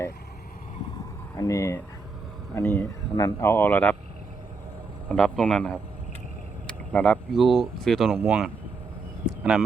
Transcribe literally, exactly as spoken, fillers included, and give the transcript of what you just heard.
อันนี้ อันนี้อันนั้นเอาเอาระดับ ระดับตรงนั้นนะครับ ระดับอยู่ซื้อต้นมะม่วงอะ อันนั้น